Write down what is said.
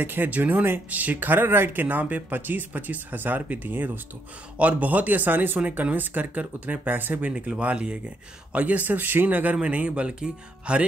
देखे जिन्होंने शिखारा राइड के नाम पे 25-25 हज़ार भी दिए हैं दोस्तों, और बहुत ही आसानी से उन्हें कन्विंस कर कर उतने पैसे भी निकलवा लिए गए। और ये सिर्फ श्रीनगर में नहीं बल्कि हर।